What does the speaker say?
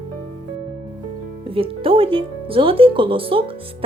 Відтоді золотий колосок став.